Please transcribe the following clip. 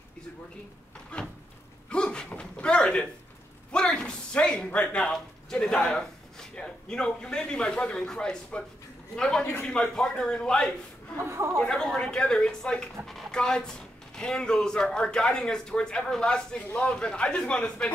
Is it working? Meredith! What are you saying right now? Jedediah, yeah, you know, you may be my brother in Christ, but I want you to be my partner in life. Whenever we're together, it's like God's handles are guiding us towards everlasting love, and I just want to spend